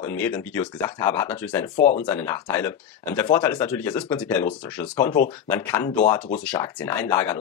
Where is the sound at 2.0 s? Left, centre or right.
Centre.